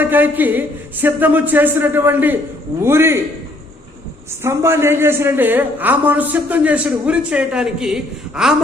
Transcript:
మొర్దెకైకి సిద్ధము చేసినటువంటి ఊరి స్తంభాన్ని ఏం చేశాడంటే హామాను సిద్ధం చేసాడు. ఊరి చేయటానికి.